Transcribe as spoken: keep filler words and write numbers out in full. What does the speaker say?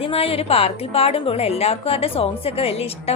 ആദ്യമായി ഒരു പാർക്കിൽ പാടുമ്പോൾ എല്ലാവർക്കും അവരുടെ സോങ്സ് ഒക്കെ വലിയ ഇഷ്ടം.